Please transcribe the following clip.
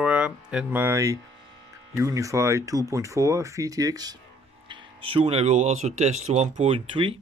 And my UniFi 2.4 VTX. Soon I will also test 1.3.